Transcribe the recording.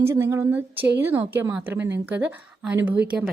നിങ്ങളൊന്ന് ചെയ്ത് നോക്കിയാൽ മാത്രമേ നിങ്ങൾക്കത് അനുഭവിക്കാൻ പറ്റൂ.